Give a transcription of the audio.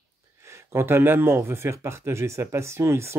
Quand un amant veut faire partager sa passion, il